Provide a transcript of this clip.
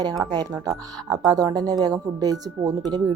കാര്യങ്ങളൊക്കെ ആയിരുന്നു കേട്ടോ. അപ്പോൾ അതുകൊണ്ട് തന്നെ വേഗം ഫുഡ് കഴിച്ച് പോന്നു. പിന്നെ.